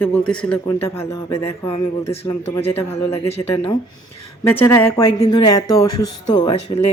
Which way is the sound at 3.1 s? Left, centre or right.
Left.